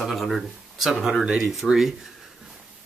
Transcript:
783.